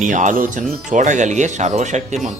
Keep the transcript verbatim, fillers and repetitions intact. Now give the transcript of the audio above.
నీ ఆలోచనను చూడగలిగే సర్వశక్తిమంతుడు.